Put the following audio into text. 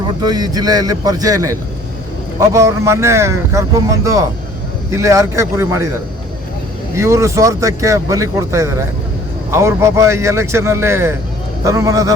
ಬಿಟ್ಟು ಈ ಜಿಲ್ಲೆಯಲ್ಲಿ ಪರಿಚಯನೇ ಇಲ್ಲ. ಪಾಪ ಅವ್ರನ್ನ ಮೊನ್ನೆ ಕರ್ಕೊಂಬಂದು ಇಲ್ಲಿ ಹರಕೆ ಕುರಿ ಮಾಡಿದ್ದಾರೆ. ಇವರು ಸ್ವಾರ್ಥಕ್ಕೆ ಬಲಿ ಕೊಡ್ತಾ ಇದ್ದಾರೆ. ಅವ್ರ ಪಾಪ ಈ ಎಲೆಕ್ಷನಲ್ಲಿ ತನುಮನದ.